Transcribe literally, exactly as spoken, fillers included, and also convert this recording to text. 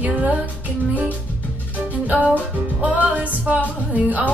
You look at me, and oh, all is falling. Oh.